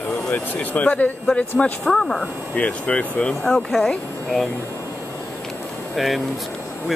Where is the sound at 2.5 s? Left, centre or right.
Centre.